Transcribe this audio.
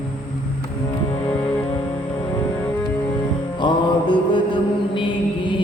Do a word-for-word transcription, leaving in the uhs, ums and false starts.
ஆடுவதும் நீ.